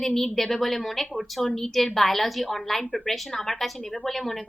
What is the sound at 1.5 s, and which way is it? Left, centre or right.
Speech, centre.